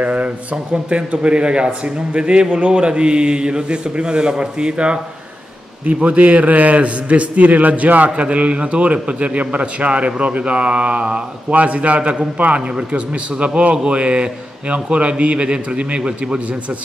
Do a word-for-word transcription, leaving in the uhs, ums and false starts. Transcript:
Sono contento per i ragazzi, non vedevo l'ora di, gliel'ho detto prima della partita, di poter svestire la giacca dell'allenatore e poter riabbracciare proprio da, quasi da, da compagno, perché ho smesso da poco e, e ancora vive dentro di me quel tipo di sensazione.